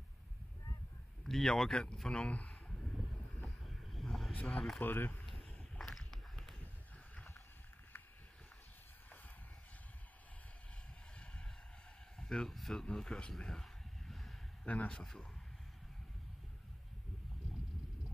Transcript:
Lige i overkanten for nogen. Så har vi prøvet det. Fed, fed nedkørsel det her. Den er så fed.